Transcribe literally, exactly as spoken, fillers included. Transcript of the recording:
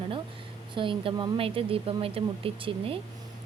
So ఇంకా మా అమ్మ అయితే దీపం అయితే ముట్టించింది.